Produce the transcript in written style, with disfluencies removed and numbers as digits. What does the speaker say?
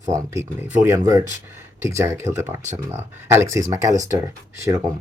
Form ঠিক নেই, Florian Verts ঠিক জায়গায় খেলতে পারছেন না, অ্যালেক্সিস ম্যাকালিস্টার সেরকম।